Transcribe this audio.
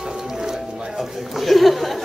Okay, cool.